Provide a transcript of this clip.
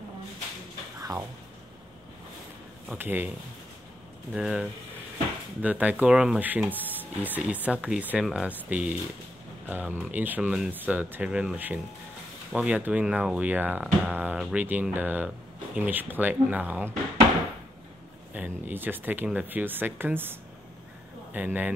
好，OK，the Digora machines is exactly same as the instruments Terrien machine. What we are doing now, we are reading the image plate now, and it's just taking a few seconds, and then.